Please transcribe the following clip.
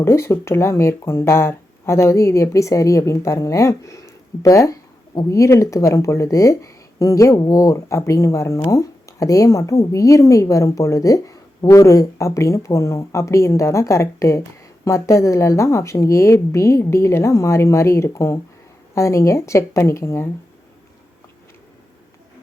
சுற்றுலா மேற்கொண்டார். அதாவது இது எப்படி சரி அப்படின்னு பாருங்களேன். இப்போ உயிரெழுத்து வரும் பொழுது இங்கே ஓர் அப்படின்னு வரணும். அதே மட்டும் உயிர்மெய் வரும் பொழுது ஒரு அப்படின்னு போடணும். அப்படி இருந்தால் தான் கரெக்டு. மற்றதுல தான் option A, B, டிலலாம் மாறி மாறி இருக்கும். அதை நீங்கள் செக் பண்ணிக்கோங்க.